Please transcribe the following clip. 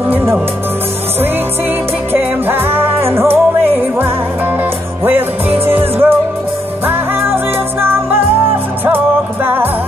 You know, sweet tea, pecan pie, and homemade wine. Where the peaches grow, my house, it's not much to talk about.